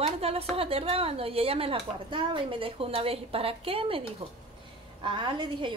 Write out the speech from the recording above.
Guarda las hojas de rábano, y ella me las guardaba y me dejó una vez. ¿Y para qué? Me dijo. Ah, le dije yo.